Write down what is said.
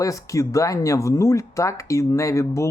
скидання в нуль так і не відбулося.